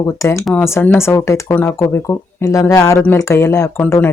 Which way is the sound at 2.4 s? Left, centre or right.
Left.